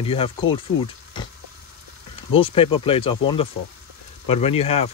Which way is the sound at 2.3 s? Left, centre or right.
Centre.